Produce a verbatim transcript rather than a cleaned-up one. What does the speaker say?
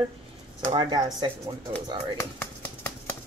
So I got a second one of those already.